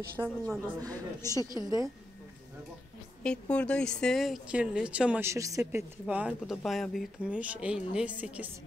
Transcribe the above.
Arkadaşlar bunlar da bu şekilde. Evet, burada ise kirli çamaşır sepeti var. Bu da bayağı büyükmüş. 58.